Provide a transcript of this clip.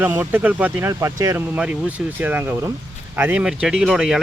மொட்டுக்கள் பார்த்தீங்கன்னா பச்சை எறும்பு மாதிரி ஊசி ஊசியாக தாங்க வரும். அதேமாதிரி செடிகளோட இலை.